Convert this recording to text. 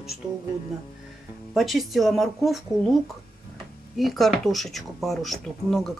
Что угодно. Почистила морковку, лук и картошечку пару штук. Много.